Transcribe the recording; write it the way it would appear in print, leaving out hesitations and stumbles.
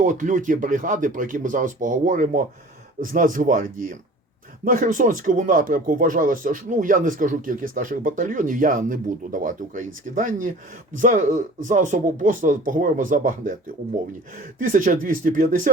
От люті бригади, про які ми зараз поговоримо, з Нацгвардії. На Херсонському напрямку вважалося, що, ну, я не скажу кількість наших батальйонів, я не буду давати українські дані. За особу просто поговоримо за багнети умовні. 1250.